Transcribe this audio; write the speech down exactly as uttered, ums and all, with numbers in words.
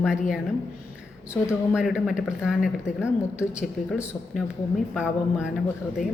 കുമാരിയാണ്. സുഗതകുമാരിയുടെ മറ്റ് പ്രധാന കൃതികൾ മുത്തുച്ചിപ്പികൾ, സ്വപ്നഭൂമി, പാവം മാനവഹൃദയം.